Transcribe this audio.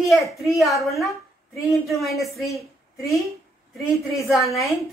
3 R1னா 3 into minus 3 3, 3 3 are 9.